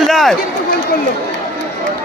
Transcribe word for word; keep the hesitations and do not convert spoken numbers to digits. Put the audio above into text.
কিন্তু গোল করলো।